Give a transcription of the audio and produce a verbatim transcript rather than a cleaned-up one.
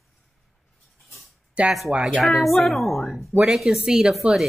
That's why y'all didn't Turn what see. On? Where they can see the footage.